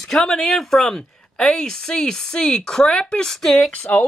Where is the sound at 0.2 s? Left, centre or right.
Centre.